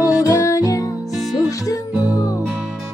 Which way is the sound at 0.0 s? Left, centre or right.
Left.